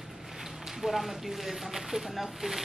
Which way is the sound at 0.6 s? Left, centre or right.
Centre.